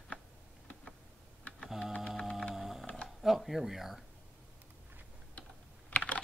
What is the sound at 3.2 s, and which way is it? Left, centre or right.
Speech, centre.